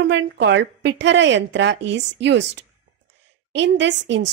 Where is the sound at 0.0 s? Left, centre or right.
Right.